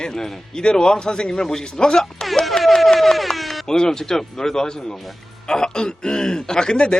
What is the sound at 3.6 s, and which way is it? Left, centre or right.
A man's voice, left.